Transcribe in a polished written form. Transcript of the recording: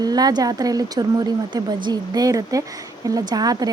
ಎಲ್ಲ ಜಾತ್ರೆಯಲ್ಲಿ ಚುರುಮುರಿ ಮತ್ತು ಬಜ್ಜಿ ಇದ್ದೇ ಇರುತ್ತೆ. ಎಲ್ಲ ಜಾತ್ರೆ.